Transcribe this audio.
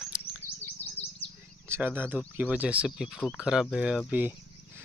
ज़्यादा धूप की वजह से भी फ्रूट ख़राब है अभी।